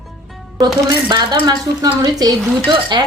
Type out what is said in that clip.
প্রথমে বাদাম আর শুকনো মরিচ এই দুটো।